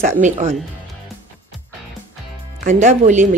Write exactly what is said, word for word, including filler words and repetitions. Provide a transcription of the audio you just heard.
Submit all. Anda boleh.